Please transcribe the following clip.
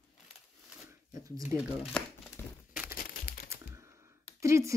Я тут сбегала. 30.